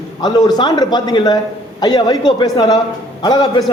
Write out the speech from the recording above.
அதில் ஒரு சான்று பார்த்தீங்கல்ல, ஐயா வைகோ பேசினாரா? அழகா பேசினாரா?